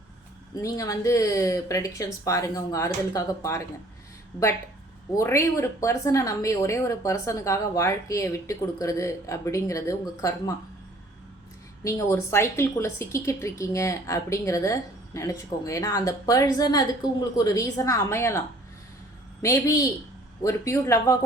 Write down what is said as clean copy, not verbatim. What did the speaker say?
நீங்கள் வந்து ப்ரெடிக்ஷன்ஸ் பாருங்கள், உங்கள் ஆறுதலுக்காக பாருங்கள். பட் ஒரே ஒரு பர்சனை நம்பி ஒரே ஒரு பர்சனுக்காக வாழ்க்கையை விட்டு கொடுக்கறது அப்படிங்கிறது உங்கள் கர்மா. நீங்கள் ஒரு சைக்கிள்குள்ளே சிக்கிக்கிட்டு இருக்கீங்க அப்படிங்கிறத நினச்சிக்கோங்க. ஏன்னா அந்த பர்சன் அதுக்கு உங்களுக்கு ஒரு ரீசனாக அமையலாம். மேபி ஒரு பியூர் லவ்வாக.